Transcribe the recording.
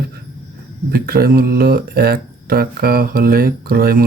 বিক্রয় মূল্য 1 টাকা হলে ক্রয় মূল্য।